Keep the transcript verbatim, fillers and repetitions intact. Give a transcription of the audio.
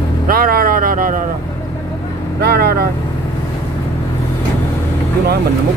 Rồi rồi rồi rồi rồi rồi rồi. Rồi rồi rồi. Chú nói mình là múc.